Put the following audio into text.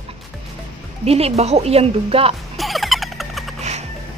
Dili baho iyang duga.